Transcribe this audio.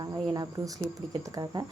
ஏன்னா ப்ரூஸ்லி பிடிக்கிறதுக்காக.